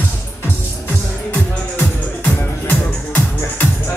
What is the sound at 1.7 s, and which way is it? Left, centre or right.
Music, left.